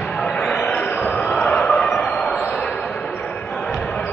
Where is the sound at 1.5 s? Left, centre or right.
Centre.